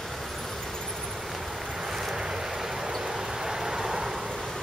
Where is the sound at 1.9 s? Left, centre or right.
Centre.